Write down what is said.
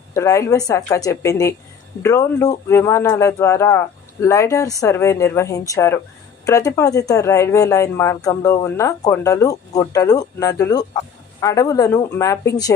Railway శాఖ చెప్పింది. డ్రోన్లు, విమానాల ద్వారా లైడార్ సర్వే నిర్వహించారు. ప్రతిపాదిత రైల్వే లైన్ మార్గంలో ఉన్న కొండలు, గుట్టలు, నదులు, అడవులను మ్యాపింగ్.